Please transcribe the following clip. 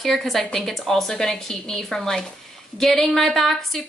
Here because I think it's also gonna keep me from like getting my back super